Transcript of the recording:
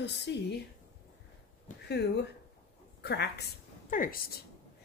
We'll see who cracks first.